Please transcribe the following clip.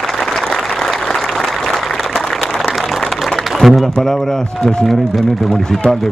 Fueron las palabras del señor Intendente Municipal de